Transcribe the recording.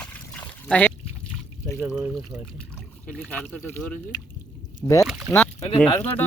না।